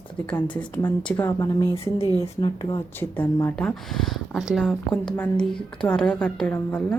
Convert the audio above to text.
మంచిగా మనం వేసింది వేసినట్టుగా వచ్చిద్ది అనమాట. అట్లా కొంతమంది త్వరగా కట్టడం వల్ల.